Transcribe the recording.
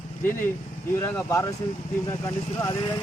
దీన్ని తీవ్రంగా భారత తీవ్రంగా ఖండిస్తున్నారు. అదేవిధంగా.